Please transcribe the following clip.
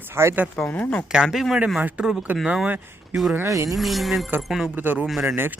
ಸಾಯ್ತಾರಪ್ಪ ಅವನು. ನಾವು ಕ್ಯಾಂಪಿಂಗ್ ಮಾಡಿ ಮಾಸ್ಟರ್ ಹೋಗ್ಬೇಕಂದ್ ನಾವು, ಇವ್ರು ಹಂಗೆ ಎನಿಮಿ ಎನಿಮಿ ಅಂತ ಕರ್ಕೊಂಡು ಹೋಗ್ಬಿಡ್ತಾರೆ ಮರೆ. ನೆಕ್ಸ್ಟ್.